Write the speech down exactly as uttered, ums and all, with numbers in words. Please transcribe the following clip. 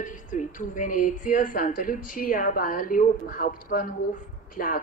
Thirty-three to Venezia Santa Lucia via Leoben Hauptbahnhof, Klagenfurt.